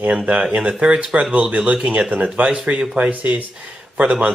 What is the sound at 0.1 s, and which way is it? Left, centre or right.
Speech, right.